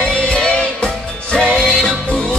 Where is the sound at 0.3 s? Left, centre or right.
Left.